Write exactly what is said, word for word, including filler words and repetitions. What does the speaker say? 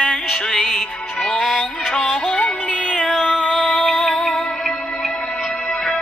水重重流。